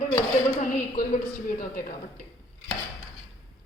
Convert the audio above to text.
Vegetables అన్నీ ఈక్వల్గా distribute అవుతాయి కాబట్టి.